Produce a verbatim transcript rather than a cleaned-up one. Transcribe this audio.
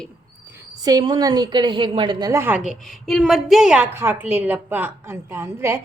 Same ನಾನು ಈ ಕಡೆ ಹೇಗೆ ಮಾಡಿದ್ನಲ್ಲ ಹಾಗೆ. ಇಲ್ಲಿ ಮಧ್ಯ ಯಾಕೆ ಹಾಕಲಿಲ್ಲಪ್ಪ ಅಂತ ಅಂದರೆ.